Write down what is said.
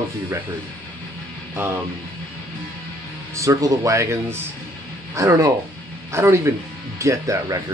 Record. Circle the Wagons. I don't know. I don't even get that record.